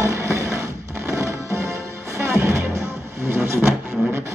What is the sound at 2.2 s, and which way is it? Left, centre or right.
Music, right.